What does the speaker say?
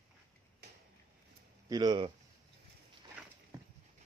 Iki lho.